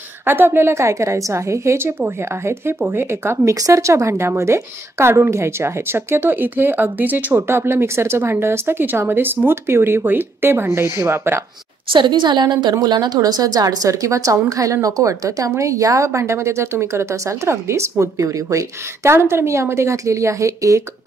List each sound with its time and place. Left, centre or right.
0.2 s speech: right
3.5 s a woman's voice: right
7.4 s speech: right
12.0 s a woman's voice: right
19.1 s a woman's voice: right